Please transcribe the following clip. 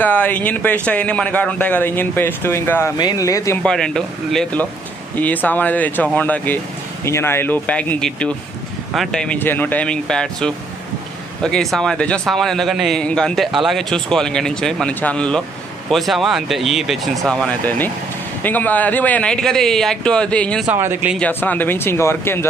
ఇంకా engine paste అవన్నీ మన కాడ ఉంటాయి కదా, ఇంజిన్ పేస్ట్, ఇంకా main lathe important. లేత్లో ఈ సామాన్ అయితే తెచ్చాం హోండాకి. Engine oil, packing kit, timing chain, timing pads. Okay, ఈ సామాన్ అయితే తెచ్చాం. సామాన్ ఎందుకంటే ఇంకా అంతే, అలాగే చూసుకోవాలి. ఇంకా నుంచి మన ఛానల్లో పోసామా అంతే ఈ తెచ్చిన సామాన్ అయితే. ఇంకా అది పోయా నైట్కి అయితే యాక్టివ్ అయితే ఇంజిన్ సామాన్ అయితే క్లీన్ చేస్తాను. అంత మించి ఇంకా వర్క్ ఏం.